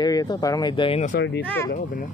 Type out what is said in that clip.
Area to, parang may dinosaur dito sa loob, no?